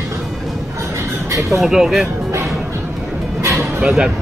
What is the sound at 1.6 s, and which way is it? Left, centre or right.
Speech, centre.